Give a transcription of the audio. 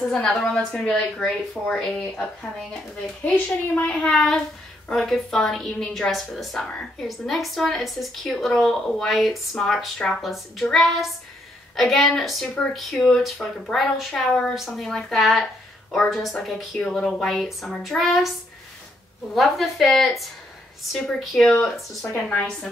This is another one that's going to be like great for a upcoming vacation you might have, or like a fun evening dress for the summer. Here's the next one. It's this cute little white smock strapless dress. Again, super cute for like a bridal shower or something like that, or just like a cute little white summer dress. Love the fit. Super cute. It's just like a nice